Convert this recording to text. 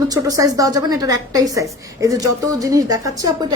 ছোট সাইজ দেওয়া যাবে না, এটার একটাই সাইজ। এই যে যত জিনিস দেখাচ্ছি আপু, এটা।